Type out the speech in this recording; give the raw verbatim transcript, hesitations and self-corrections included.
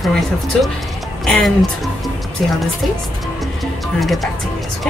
For myself too, and see how this tastes. And I'll get back to you guys, okay?